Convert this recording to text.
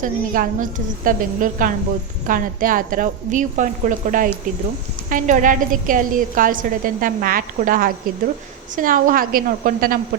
So ನಿಮಗೆ almost ಸುತ್ತ ಬೆಂಗಳೂರು ಕಾಣ್ಬೋದು, ಕಾಣುತ್ತೆ. ಆ ಥರ ವ್ಯೂ ಪಾಯಿಂಟ್ಗಳು ಕೂಡ ಇಟ್ಟಿದ್ದರು. ಆ್ಯಂಡ್ ಓಡಾಡೋದಕ್ಕೆ ಅಲ್ಲಿ ಕಾಲು ಸುಡುತ್ತೆ ಅಂತ ಮ್ಯಾಟ್ ಕೂಡ ಹಾಕಿದ್ರು. ಸೊ ನಾವು ಹಾಗೆ ನೋಡ್ಕೊತ ನಮ್ಮ.